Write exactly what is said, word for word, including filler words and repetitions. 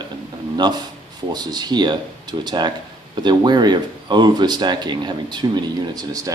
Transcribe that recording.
enough forces here to attack, but they're wary of overstacking, having too many units in a stack.